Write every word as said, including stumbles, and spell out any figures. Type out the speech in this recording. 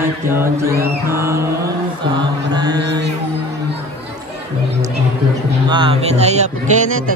ចូលជាផលសម្រេច បាទមានអីប្រគេនទេ។